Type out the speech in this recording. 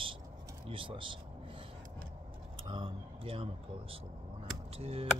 Useless. Yeah, I'm gonna pull this little one out too.